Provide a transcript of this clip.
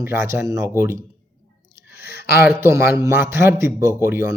রাজার নগরী। আর তোমার মাথার দিব্য করিও।